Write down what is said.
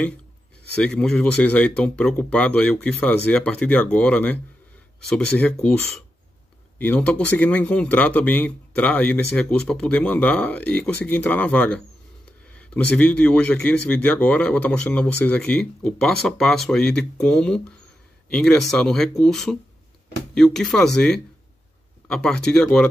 Sei que muitos de vocês aí estão preocupados aí o que fazer a partir de agora, né, sobre esse recurso. E não estão conseguindo encontrar também, entrar aí nesse recurso para poder mandar e conseguir entrar na vaga. Então, nesse vídeo de hoje aqui, nesse vídeo de agora, eu vou estar mostrando a vocês aqui o passo a passo aí de como ingressar no recurso e o que fazer a partir de agora.